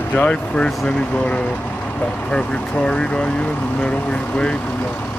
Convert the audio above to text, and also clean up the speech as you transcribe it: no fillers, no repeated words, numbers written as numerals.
Die first, then you go to that purgatory, don't you, in the middle where you wait, and